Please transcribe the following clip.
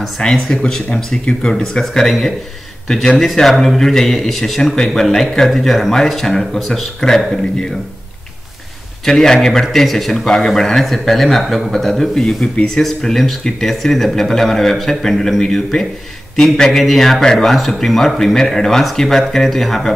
Science के कुछ MCQ को डिस्कस करेंगे। तो जल्दी से आप लोग जुड़ जाइए, इस सेशन को एक बार लाइक कर दीजिए और हमारे इस चैनल को सब्सक्राइब कर लीजिएगा। चलिए आगे बढ़ते हैं। सेशन को आगे बढ़ाने से पहले मैं आप लोगों को बता दूं कि UPPCS prelims की test series available है हमारे website pendulum edu पे। तीन पैकेज है यहाँ पे, एडवांस, सुप्रीम और प्रीमियर। एडवांस की बात करें तो यहाँ पे।